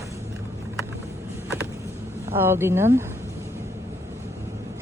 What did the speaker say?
Aldi'nin.